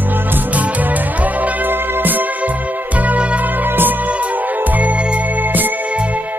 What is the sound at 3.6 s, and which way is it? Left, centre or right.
Music, right.